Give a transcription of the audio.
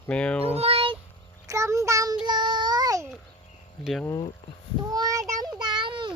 แมว ตัวดำดำๆเลย เลี้ยง ตัวดำดำ